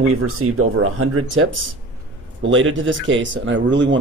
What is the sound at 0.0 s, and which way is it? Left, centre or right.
Speech, right.